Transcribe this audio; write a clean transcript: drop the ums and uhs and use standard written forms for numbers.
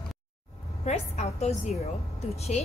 Press Auto 0 to change.